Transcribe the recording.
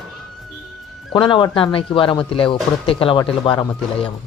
कोणाला वाटणार नाही की बारामतीला यावं? प्रत्येकाला वाटेल बारामतीला यावं.